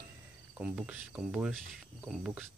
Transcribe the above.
Combustion.